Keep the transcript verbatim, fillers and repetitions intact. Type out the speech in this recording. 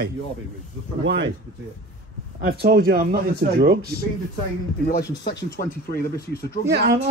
You are being rude. Why? I've told you I'm not into say, drugs. You're being detained in relation to section twenty-three of the Misuse of Drugs Act. Yeah, I'm